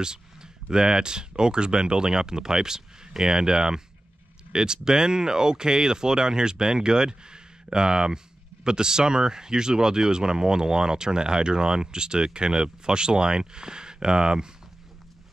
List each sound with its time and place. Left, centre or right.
0.0 s speech: right